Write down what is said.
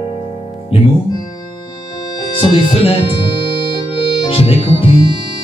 Les mots sont des fenêtres, je l'ai compris.